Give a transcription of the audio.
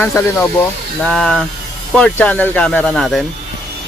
Sa Lenovo na 4 channel camera natin.